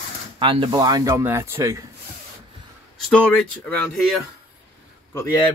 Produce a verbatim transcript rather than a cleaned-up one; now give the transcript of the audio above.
And the blind on there too. Storage around here, got the air.